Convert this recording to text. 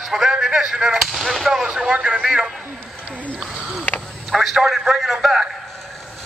With ammunition in them, them fellas who weren't going to need them. And we started bringing them back.